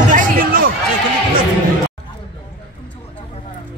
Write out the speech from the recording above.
11로 경기 끝났습니다.